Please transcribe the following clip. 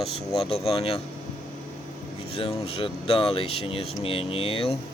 Czas ładowania widzę, że dalej się nie zmienił.